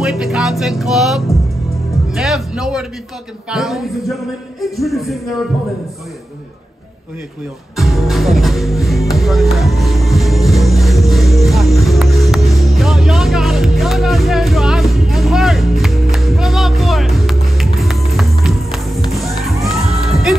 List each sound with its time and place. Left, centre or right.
0.0 s music: centre
2.0 s speech: centre
3.4 s music: centre
7.7 s music: centre